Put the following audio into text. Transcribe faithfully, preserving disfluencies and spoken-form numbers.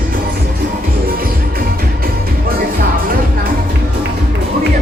คนสิบสามเลิศนะ เหมือนทุเรียน.